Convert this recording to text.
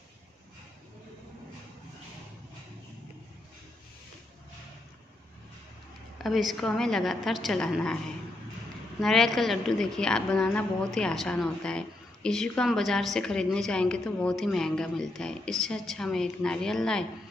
अब इसको हमें लगातार चलाना है। नारियल का लड्डू देखिए आप बनाना बहुत ही आसान होता है। इसी को हम बाज़ार से ख़रीदने जाएंगे तो बहुत ही महंगा मिलता है। इससे अच्छा हम एक नारियल लाए।